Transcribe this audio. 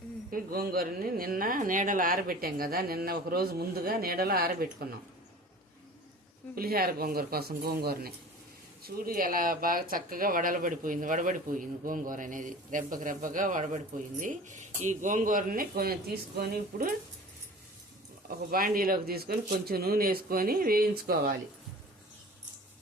గోంగూరని నిన్న నీడలో ఆరబెట్టాం కదా, నిన్న ఒక రోజు ముందుగా నీడలో ఆరబెట్టుకున్నాం పులిహోర గోంగూర కోసం. గోంగూరని చూడు ఎలా బాగా చక్కగా వడబడిపోయింది గోంగూర అనేది రెబ్బకు రెబ్బగా వడబడిపోయింది. ఈ గోంగూరని కొంచెం తీసుకొని ఇప్పుడు ఒక బాండీలోకి తీసుకొని కొంచెం నూనె వేసుకొని వేయించుకోవాలి.